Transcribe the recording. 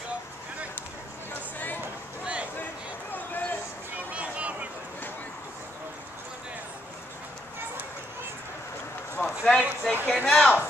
Come on, Saint. Saint came out.